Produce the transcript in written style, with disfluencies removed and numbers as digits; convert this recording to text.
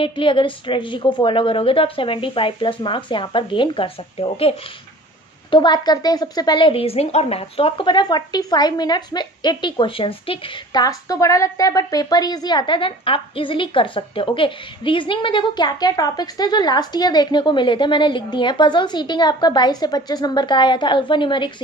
अगर इस स्ट्रेटजी को फॉलो करोगे तो आप 75+ मार्क्स यहाँ पर गेन कर सकते हो। ओके, तो बात करते हैं सबसे पहले रीजनिंग और मैथ्स। तो आपको पता है 45 मिनट्स में 80 क्वेश्चंस, ठीक। टास्क तो बड़ा लगता है but paper easy आता है, then आप इजीली कर सकते हो। ओके, रीजनिंग में देखो क्या क्या टॉपिक्स थे जो लास्ट ईयर देखने को मिले थे, मैंने लिख दिए हैं। पजल सीटिंग आपका 22 से 25 नंबर का आया था, अल्फा न्यूमेरिक।